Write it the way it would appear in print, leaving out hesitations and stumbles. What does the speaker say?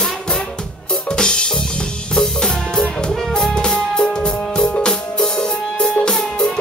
(no speech)